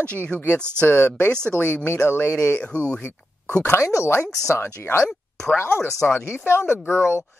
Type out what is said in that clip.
Sanji, who gets to basically meet a lady who kind of likes Sanji. I'm proud of Sanji. He found a girl.